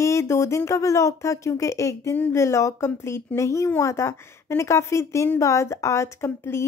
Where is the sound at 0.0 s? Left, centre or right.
Left.